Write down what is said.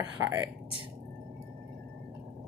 Heart.